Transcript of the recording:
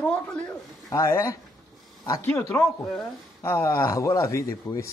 Tronco ali, ó. Ah, é? Aqui no tronco? É. Ah, vou lá ver depois.